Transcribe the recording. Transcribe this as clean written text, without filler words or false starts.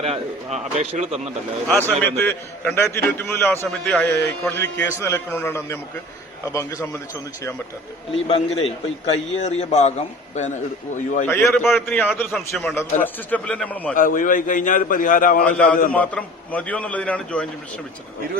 അപേക്ഷകൾ തന്നിട്ടല്ലോ. ആ സമയത്ത് 2023 ആ സമയത്ത് ഹൈക്കോടതിയിൽ കേസ് നിലക്കണോണ്ടാണ് അന്ന് നമുക്ക് ആ ബങ്ക് സംബന്ധിച്ചൊന്നും ചെയ്യാൻ പറ്റാത്തത്. ഈ ബങ്കിലെ ഇപ്പൊ ഈ കയ്യേറിയ ഭാഗം പിന്നെ ഒഴിവായി. കയ്യേറിയ ഭാഗത്തിന് യാതൊരു സംശയം വേണ്ട, അത് ഫസ്റ്റ് സ്റ്റെപ്പിൽ തന്നെ നമ്മൾ മാറ്റി. ഒഴിവായി കഴിഞ്ഞാൽ പരിഹാരമാവാൻ അല്ല, അത് മാത്രം മതിയോ എന്നുള്ളതിനാണ് ജോയിന്റ് മിനിസ്റ്റർ വെച്ചത്.